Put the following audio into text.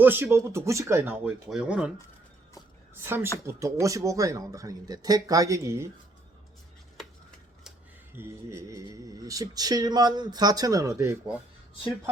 55부터 90까지 나오고 있고, 요거는 30부터 55까지 나온다 하는 건데, 택 가격이 17만 4천원으로 되어 있고,